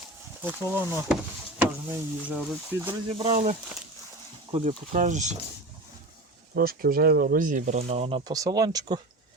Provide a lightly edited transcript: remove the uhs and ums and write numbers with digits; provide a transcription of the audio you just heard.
По салону, кажу, ми її вже підрозібрали. Куди покажеш? Трошки вже розібрана вона по салончику.